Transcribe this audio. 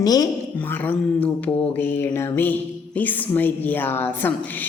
മറന്നു പോകേണമേ. വിസ്മര്യാസം.